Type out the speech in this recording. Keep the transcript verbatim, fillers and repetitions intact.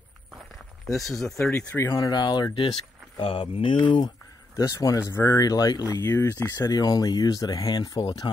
This is a thirty-three hundred dollar disc, um, new. This one is very lightly used. He said he only used it a handful of times.